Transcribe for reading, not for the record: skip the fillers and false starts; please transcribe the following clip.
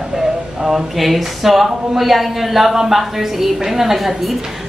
Okay, so ako po muli ang inyong Love Ambassador si April na naghatid.